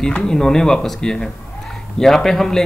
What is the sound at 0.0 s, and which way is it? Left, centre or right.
Speech, centre.